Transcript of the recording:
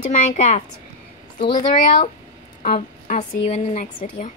To Minecraft. Slither.io. I'll see you in the next video.